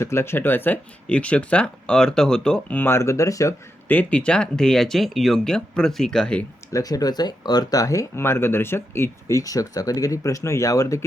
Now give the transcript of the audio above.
लक्षात ठेवायचं आहे, ईक्षकचा अर्थ होतो मार्गदर्शक. ते तिच्या ध्येयाचे योग्य प्रतीक आहे. लक्षात ठेवायचं आहे, अर्थ आहे मार्गदर्शक ईक्षकचा. कधी कधी प्रश्न यावर देखील.